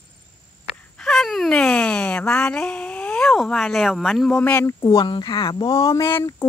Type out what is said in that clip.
หั่นแน่ ว่าแล้ว ว่าแล้ว มันบ่แม่นกวางค่ะ บ่แม่นก